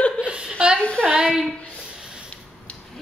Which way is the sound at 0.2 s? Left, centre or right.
Right.